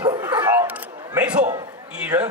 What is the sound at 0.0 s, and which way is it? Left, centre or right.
Bow-wow, centre.